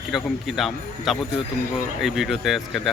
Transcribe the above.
কীরকম কী দাম যাবতীয় তুমি এই ভিডিওতে আজকে।